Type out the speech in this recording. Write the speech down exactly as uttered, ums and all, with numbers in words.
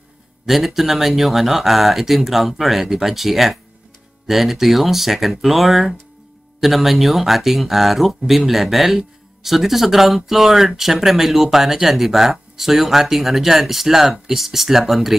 Then ito naman yung ano, uh, ito yung ground floor eh, di ba? G F. Then ito yung second floor. Ito naman yung ating uh, roof beam level. So dito sa ground floor, syempre may lupa na dyan, di ba? So yung ating ano dyan, slab is slab on grade.